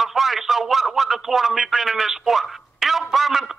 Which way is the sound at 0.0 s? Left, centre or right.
Centre.